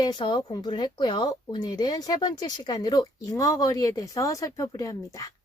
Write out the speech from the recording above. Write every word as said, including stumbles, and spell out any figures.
대해서 공부를 했고요. 오늘은 세 번째 시간으로 잉어거리에 대해서 살펴보려 합니다.